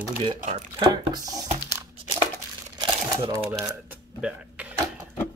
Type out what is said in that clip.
We'll get our packs. Put all that back.